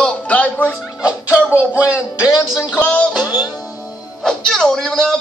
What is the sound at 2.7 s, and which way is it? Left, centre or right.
Music, centre.